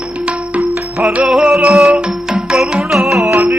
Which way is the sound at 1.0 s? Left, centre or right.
Right.